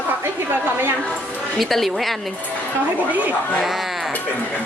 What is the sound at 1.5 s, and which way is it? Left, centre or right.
Speech, centre.